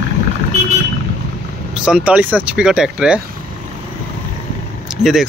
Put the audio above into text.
47 HP का tractor है, ये देख।